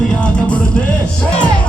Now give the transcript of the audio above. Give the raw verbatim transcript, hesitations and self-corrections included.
ಯಾಗ ಬಿಡುತ್ತೆ.